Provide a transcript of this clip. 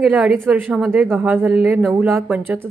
गेल्या 2.5 वर्षामध्ये गहाळ झालेले 9,75.